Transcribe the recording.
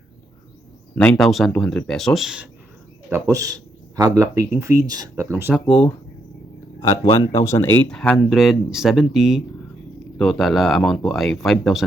9,200 pesos. Tapos, hog lactating feeds, tatlong sako at 1,870. Total amount po ay 5,000.